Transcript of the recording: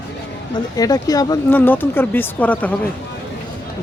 মানে এটা কি আবার না নতুন করে বীজ করাতে হবে?